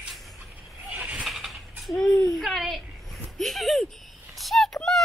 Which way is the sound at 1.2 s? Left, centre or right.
Centre.